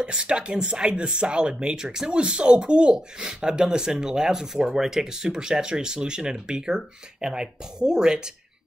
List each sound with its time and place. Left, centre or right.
0.0 s speech: centre